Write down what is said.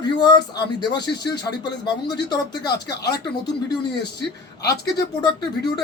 Viewers, আমি দেবাশিস শীল, sari palace বামুনগাছির তরফ থেকে আজকে আর একটা নতুন ভিডিও নিয়ে এসেছি। আজকে যে প্রোডাক্টের ভিডিওটা